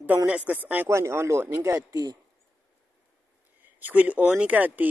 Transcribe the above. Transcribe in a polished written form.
Ndong ne' scues'en cua' ni'on lo' ningati. Xcuil'o ningati.